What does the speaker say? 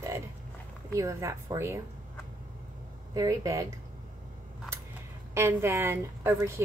Good view of that for you. Very big. And then over here,